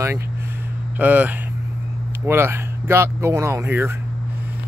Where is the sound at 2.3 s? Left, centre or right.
Right.